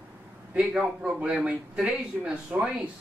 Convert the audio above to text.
Pegar um problema em três dimensões.